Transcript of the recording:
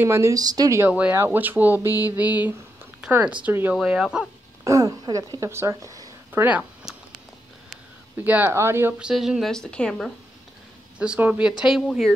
My new studio layout, which will be the current studio layout. I got hiccups, sorry. For now. We got audio precision, that's the camera. There's going to be a table here.